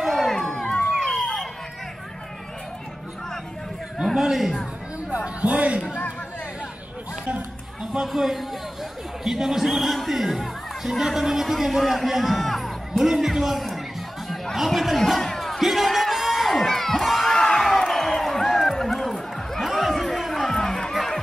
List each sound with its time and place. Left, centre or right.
0.1 s crowd: centre
0.9 s a sound: centre
4.0 s a man's voice: centre
5.1 s music: right
7.8 s a sound: centre
8.1 s speech: centre
14.3 s music: centre
15.6 s crowd: centre
17.4 s crowd: centre
17.6 s a sound: centre
20.5 s a sound: centre
20.9 s music: centre